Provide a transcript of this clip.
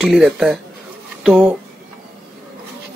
ही रहता है। तो।